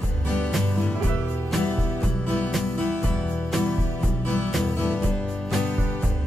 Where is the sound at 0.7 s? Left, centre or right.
Left.